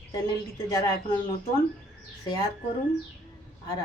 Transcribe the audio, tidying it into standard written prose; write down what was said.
চ্যানেলটিতে যারা এখনও নতুন, শেয়ার করুন আর।